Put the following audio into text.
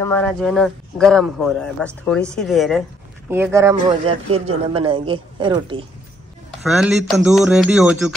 हमारा जो है ना गर्म हो रहा है, बस थोड़ी सी देर है, ये गर्म हो जाए फिर जो है ना बनाएंगे रोटी। फाइनली तंदूर रेडी हो चुका।